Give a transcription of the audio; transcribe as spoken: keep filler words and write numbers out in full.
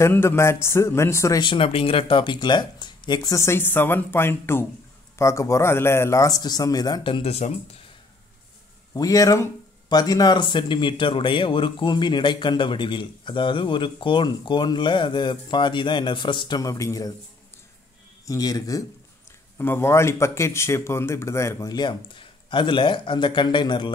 Tenth maths mensuration அப்படிங்கிற டாப்பிக்கில் exercise seven point two பார்க்க போகிறோம். அதில் லாஸ்ட் சம் இதான், டென்த்து சம். உயரம் பதினாறு சென்டிமீட்டர் உடைய ஒரு கூம்பின் இடைக்கண்ட வடிவில், அதாவது ஒரு கோன், கோனில் அது பாதி தான் என்ன ஃப்ரஸ்டம் அப்படிங்கிறது இங்கே இருக்குது. நம்ம வாளி பக்கெட் ஷேப்பு வந்து இப்படி தான் இருக்கும் இல்லையா? அதில் அந்த கண்டெய்னரில்.